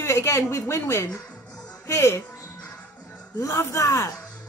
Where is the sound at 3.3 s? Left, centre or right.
Left.